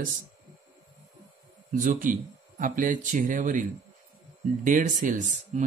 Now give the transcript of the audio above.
जो की आपल्या चेहऱ्यावरील डेड सेल्स.